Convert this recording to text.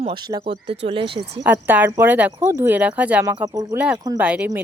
মশলা করতে চলে এসেছি। আর তারপরে দেখো ধুয়ে রাখা জামা কাপড়গুলো এখন বাইরে।